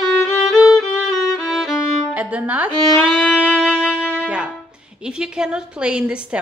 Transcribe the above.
At the nut. Yeah. If you cannot play in this